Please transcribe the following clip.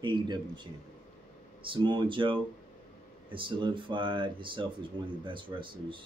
AEW champion. Samoa Joe has solidified himself as one of the best wrestlers.